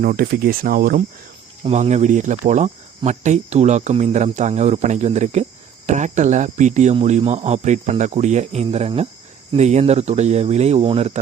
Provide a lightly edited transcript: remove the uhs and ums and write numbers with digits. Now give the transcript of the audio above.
நோட்டிஃபிகேஷனாக வரும். வாங்க வீடியோக்குள்ள போகலாம். மட்டை தூளாக்கும் இயந்திரம் தாங்க விற்பனைக்கு வந்திருக்கு. டிராக்டரில் பிடிஓ மூலியமாக ஆப்ரேட் பண்ணக்கூடிய இயந்திரங்க. இந்த இயந்திரத்துடைய விலை ஓனர்.